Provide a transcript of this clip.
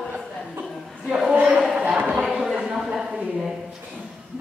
So you're always left out. We'll make sure there's enough left for you, Lee.